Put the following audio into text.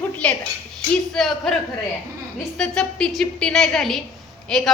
फुटल्यात हीच खरं खरं आहे. नुसतं चपटी चिपटी नाही झाली एका.